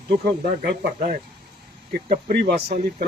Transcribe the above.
دکھ ہوندا، گل بھردا ہے کہ ٹپری واساں دی طرح۔